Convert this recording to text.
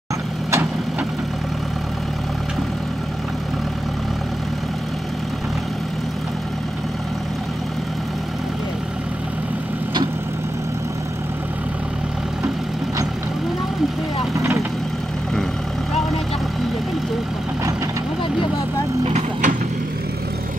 Bona gore ntho e ya go. Ka gona tša go tia ke letsopa. Ba ba dia ba mixa.